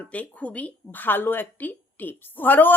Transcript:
খুবই ভালো একটি টিপস। ঘরোয়া।